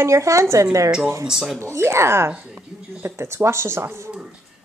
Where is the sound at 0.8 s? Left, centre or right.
Centre.